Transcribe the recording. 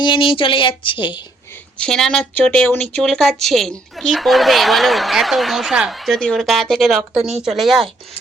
নিয়ে নিয়ে চলে যাচ্ছে। ছেনানোর চোটে উনি চুলকাচ্ছেন, কি করবে বলো? এত মশা যদি ওর গা থেকে রক্ত নিয়ে চলে যায়।